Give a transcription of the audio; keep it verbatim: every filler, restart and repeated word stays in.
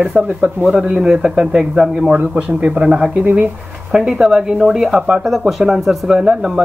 ಎರಡು ಸಾವಿರದ ಇಪ್ಪತ್ತ್ಮೂರರಲ್ಲಿ ನಡೆಯತಕ್ಕಂಥ ಎಕ್ಸಾಮ್ಗೆ ಮಾಡೆಲ್ ಕ್ವಶನ್ ಪೇಪರನ್ನು ಹಾಕಿದ್ದೀವಿ. ಖಂಡಿತವಾಗಿ ನೋಡಿ. ಆ ಪಾಠದ ಕ್ವಶನ್ ಆನ್ಸರ್ಸ್ಗಳನ್ನು ನಮ್ಮ.